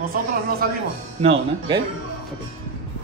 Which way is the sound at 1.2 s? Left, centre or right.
Centre.